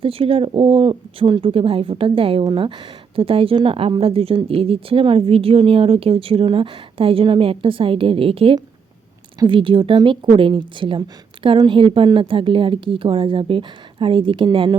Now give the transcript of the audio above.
ছিল আর ও ঝন্টুকে ভাইফোঁটা দেয়ও না, তো তাই জন্য আমরা দুজন দিয়ে দিচ্ছিলাম। আর ভিডিও নেওয়ারও কেউ ছিল না, তাই জন্য আমি একটা সাইডে রেখে ভিডিওটা আমি করে নিচ্ছিলাম, কারণ হেল্পার না থাকলে আর কি করা যাবে। আর এদিকে ন্যানো।